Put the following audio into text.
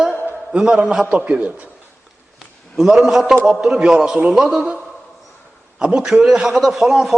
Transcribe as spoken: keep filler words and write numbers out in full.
Umar ibn Hattobga berdi. Umar ibn Hattob olib turib, "Ya Rasululloh" dedi. Ha, bu ko'ylak haqida falon.